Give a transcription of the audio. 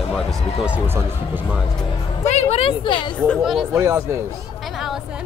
Market, so we gonna see what's on these people's minds, man. Wait, what is this? What are y'all's names? I'm Allison.